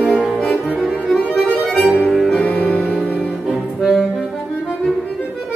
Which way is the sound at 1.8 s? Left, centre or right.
Centre.